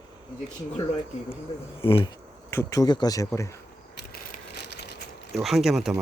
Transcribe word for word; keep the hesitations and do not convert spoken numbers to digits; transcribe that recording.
이제 긴 걸로 할게. 이거 힘들다. 응. 두, 두 개까지 해버려. 이거 한 개만 더.